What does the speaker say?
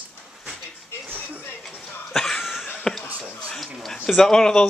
Is that one of those?